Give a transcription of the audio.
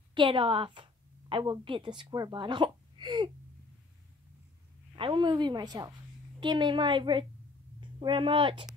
Get off. I will get the Squirtbottle. I will move you myself. Give me my remote.